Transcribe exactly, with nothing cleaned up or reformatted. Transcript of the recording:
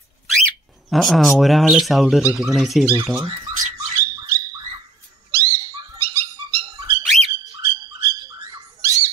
ആ ആ ഒരാൾ സൗണ്ട് റെക്കഗ്നൈസ് ചെയ്തു കേട്ടോ.